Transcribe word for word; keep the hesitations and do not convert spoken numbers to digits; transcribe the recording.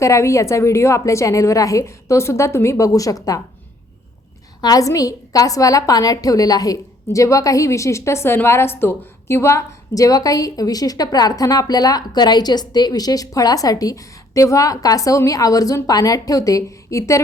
करावी याचा व्हिडिओ आपल्या चॅनेलवर आहे, तो सुद्धा तुम्ही बघू शकता. आज मी कासवाला पाण्यात ठेवलेला आहे. जेव्हा काही विशिष्ट सणवार असतो किंवा जेव्हा काही विशिष्ट प्रार्थना आपल्याला करायची असते विशेष फळासाठी, तेव्हा कासव मी आवर्जून पाण्यात ठेवते. इतर.